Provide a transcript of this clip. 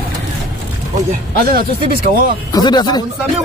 Aja na chusti buskang wo. Asudi, asudi.